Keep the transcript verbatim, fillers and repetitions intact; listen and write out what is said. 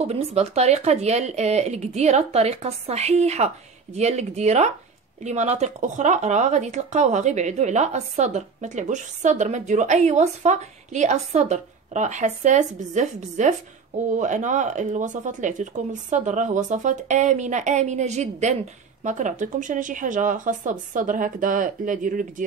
وبالنسبة للطريقة ديال القديره، الطريقة الصحيحة ديال القديره لمناطق أخرى راه غادي تلقاوها، غير بعدوا على الصدر، ما تلعبوش في الصدر، ما ديروا اي وصفه للصدر، راه حساس بزاف بزاف. وأنا الوصفات اللي عطيتكم للصدر راه وصفات امنه امنه جدا، ما كنعطيكمش أنا شي حاجة خاصة بالصدر هكذا لا ديروا القديره.